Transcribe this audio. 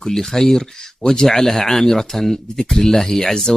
كل خير، وجعلها عامرة بذكر الله عز.